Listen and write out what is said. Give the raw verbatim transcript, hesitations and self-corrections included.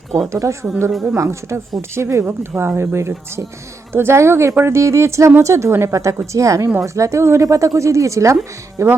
কতটা সুন্দরভাবে মাংসটা ফুটছে এবং ধোয়া হয়ে বেরোচ্ছে। তো যাই হোক, এরপরে দিয়ে দিয়েছিলাম হচ্ছে ধনে পাতা কুচি। হ্যাঁ, আমি মশলাতেও ধনে পাতা কুচি দিয়েছিলাম এবং।